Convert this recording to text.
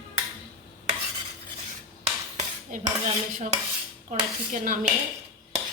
এভাবে আমি সব কড়াই থেকে নামিয়ে।